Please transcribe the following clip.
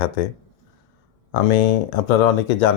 দেখাতে। আপনারা অনেকে জানেন।